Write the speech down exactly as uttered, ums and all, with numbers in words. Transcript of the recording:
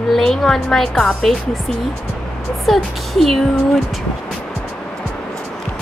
Laying on my carpet, you see, it's so cute.